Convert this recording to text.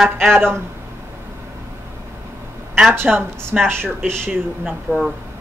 Adam Atom Smasher issue number